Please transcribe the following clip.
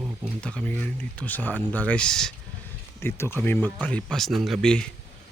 Pumunta kami ngayon dito sa Anda, guys. Dito kami magpalipas ng gabi.